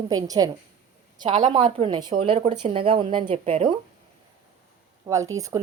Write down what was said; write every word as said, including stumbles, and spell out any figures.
పెంచాను. చాలా మార్పులు ఉన్నాయి. షోల్డర్ కూడా చిన్నగా ఉందని చెప్పారు వాళ్ళు తీసుకున్న.